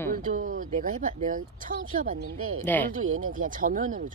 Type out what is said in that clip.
물도 내가 처음 키워봤는데 네. 물도 얘는 그냥 저면으로.